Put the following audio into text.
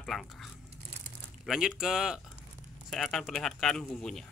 Langka. Lanjut ke saya akan perlihatkan bumbunya.